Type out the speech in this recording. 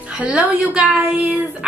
Hello you guys,